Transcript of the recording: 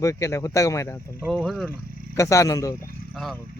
केला होता का मैदानात? हो, होतो ना. कसा आनंद होता? हा.